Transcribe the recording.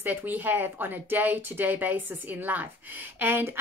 That we have on a day-to-day basis in life. And